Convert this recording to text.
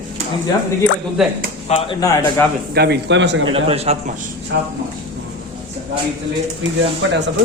Friesian দেখি ভাই দুধ দেয়? না, এটা গাভীন। গাভীন কয় মাসের গাভীন? এটা প্রায় 7 মাস। 7 মাস। আচ্ছা, গাভীন তাহলে ফ্রিজিয়ান কয়টা আছে আপনার?